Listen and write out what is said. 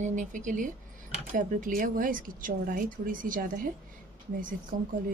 मैंने नेफे के लिए फैब्रिक लिया हुआ है, इसकी चौड़ाई थोड़ी सी ज़्यादा है, मैं इसे कम कर ले।